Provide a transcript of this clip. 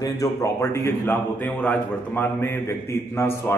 हैं, जो प्रॉपर्टी के खिलाफ होते हैं। और आज वर्तमान में व्यक्ति इतना स्वार्थ।